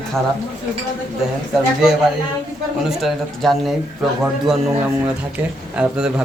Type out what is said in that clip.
খারাপ দেখেন, কারণ বিয়ে বাড়ির অনুষ্ঠান এটা তো জানেন, পুরো ঘর দুয়ার নোংরা মোংরা থাকে। আর আপনাদের।